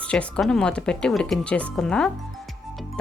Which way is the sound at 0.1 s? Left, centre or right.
Centre.